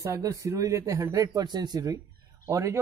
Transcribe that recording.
अगर सिरोही लेते हैं 100% सिरोही, और ये जो।